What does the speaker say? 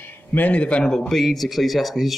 Mainly the Venerable Bede's Ecclesiastical